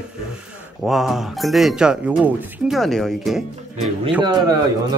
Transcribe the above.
와, 근데 진짜 요거 신기하네요, 이게. 네, 우리나라 연어.